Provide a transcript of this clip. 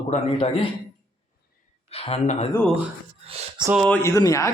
ಕೂಡ ನೀಟಾಗಿ ಹಣ್ಣು ಅದು. ಸೊ ಇದನ್ನು ಯಾಕೆ.